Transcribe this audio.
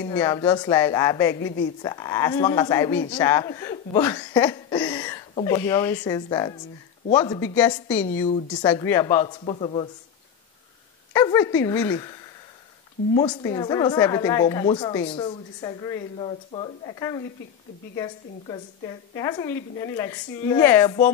Me, I'm just like, I beg, leave it as long as I win, sha. But he always says that. What's the biggest thing you disagree about, both of us? Everything, really. Most things. Let me not say everything, but most things. So we disagree a lot, but I can't really pick the biggest thing because there hasn't really been any like serious. Yeah, but